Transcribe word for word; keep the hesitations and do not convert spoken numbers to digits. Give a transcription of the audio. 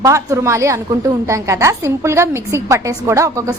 తురుమాలి అనుకుంటూ ఉంటాం కదా. సింపుల్ గా మిక్సీకి పట్టేసి కూడా ఒక్కొక్క.